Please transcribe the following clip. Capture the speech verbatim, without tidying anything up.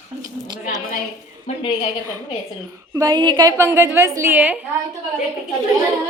बघा बघा, हे मंडळी काय करतात बघा हे सगळी. बाई, ही काय पंगत बसली आहे.